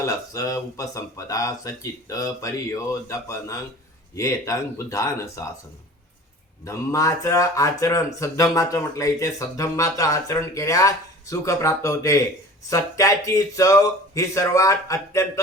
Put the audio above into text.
उपसंपदा सचित्त परियोदपनं येतं बुद्धान शासनम. धम्माचं आचरण, सद्धम्माचं म्हटलं इथे, सद्धम्माचं आचरण केल्यास सुख प्राप्त होते. सत्याची चव ही सर्वात अत्यंत.